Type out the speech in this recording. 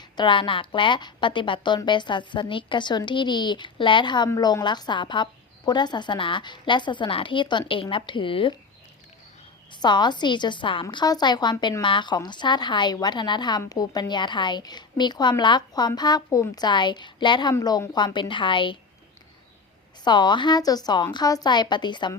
ตระหนักและปฏิบัติตนเป็นศาสนิกชนที่ดี และธำรงรักษาพระพุทธศาสนาและศาสนาที่ตนเองนับถือ ส 4.3 เข้าใจความเป็นมาของชาติไทย วัฒนธรรม ภูมิปัญญาไทย มีความรัก ความภาคภูมิใจ และธำรงความเป็นไทย ส 5.2 เข้าใจปฏิสัม